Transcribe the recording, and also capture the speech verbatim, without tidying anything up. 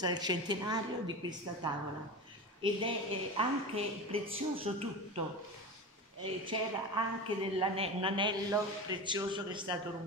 Il centenario di questa tavola ed è anche prezioso tutto. Eh, c'era anche un anello prezioso che è stato rubato.